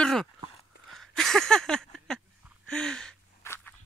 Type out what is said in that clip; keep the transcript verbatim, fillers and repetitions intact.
Perro.